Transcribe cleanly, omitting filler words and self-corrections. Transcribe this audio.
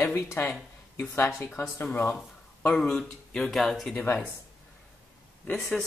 Every time you flash a custom ROM or root your Galaxy device. This is